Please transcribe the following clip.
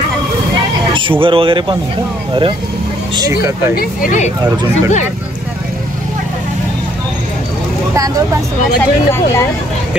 Sugar वगैरे पण आहे का? अरे, शिकाकाई अर्जुनकडे. तांदूळ पण शुगरसाठी चांगला आहे.